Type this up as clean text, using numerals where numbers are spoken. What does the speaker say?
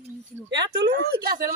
এত লোক গেছে।